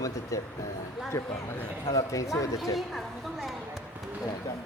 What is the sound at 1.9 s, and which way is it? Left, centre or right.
Speech, left.